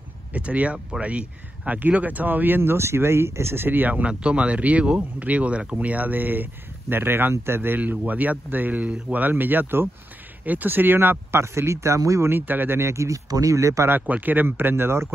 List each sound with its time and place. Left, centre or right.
0.3 s speech: right
3.9 s speech: centre; by 12.3 s right
12.3 s speech: right
13.8 s speech: right